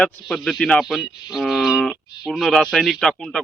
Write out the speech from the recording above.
त्याच पद्धतीनं आपण पूर्ण रासायनिक टाकून टाकून.